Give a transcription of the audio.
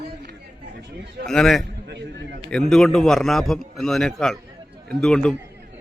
അങ്ങനെ എന്തുകൊണ്ടും വർണ്ണാഭം എന്നതിനേക്കാൾ എന്തുകൊണ്ടും